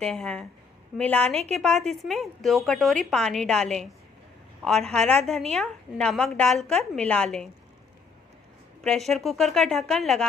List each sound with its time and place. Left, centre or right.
0.0 s a woman's voice: centre
8.8 s a woman's voice: centre